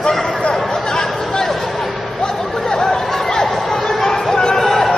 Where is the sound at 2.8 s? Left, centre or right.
Centre.